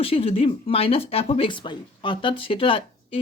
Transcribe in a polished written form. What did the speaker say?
বসিয়ে যদি minus F of x পাই, অর্থাৎ সেটা।